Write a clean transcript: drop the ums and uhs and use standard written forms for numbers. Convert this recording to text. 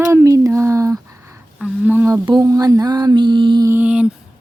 Dami na ang mga bunga namin.